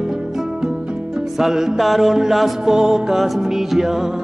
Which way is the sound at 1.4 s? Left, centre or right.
Centre.